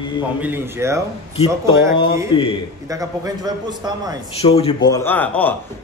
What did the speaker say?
Palmilha em gel. Que Só correr top! aqui e daqui a pouco a gente vai postar mais. Show de bola. Ah, ó.